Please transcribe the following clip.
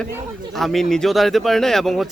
আমি নিজেও দাঁড়াতে পারি না এবং হচ্ছে।